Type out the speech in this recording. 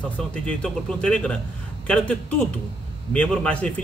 Só não tem direito ao grupo no Telegram. Quero ter tudo. Membro mais definido.